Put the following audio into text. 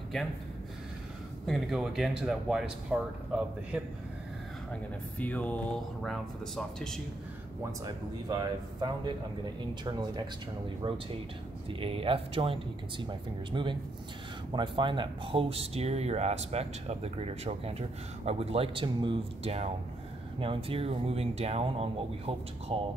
Again, I'm going to go again to that widest part of the hip. I'm going to feel around for the soft tissue. Once I believe I've found it, I'm going to internally and externally rotate the AF joint. You can see my fingers moving. When I find that posterior aspect of the greater trochanter, I would like to move down. Now, in theory, we're moving down on what we hope to call